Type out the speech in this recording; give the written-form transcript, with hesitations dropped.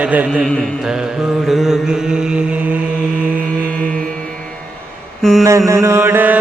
ಹುಡುಗಿ ನನ್ನೊಡ.